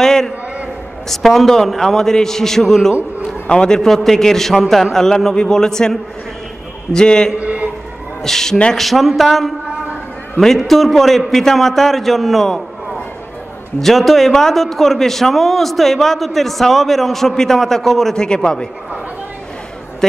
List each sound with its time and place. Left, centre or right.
0.0 s a sound: centre
1.0 s a man's voice: centre
3.4 s a man's voice: centre
7.3 s a sound: right
8.2 s a man's voice: centre
10.6 s a man's voice: centre
13.7 s a man's voice: centre